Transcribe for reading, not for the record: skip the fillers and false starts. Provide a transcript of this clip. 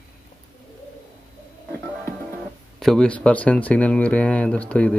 24% signal मिल रहे हैं दोस्तों। ये।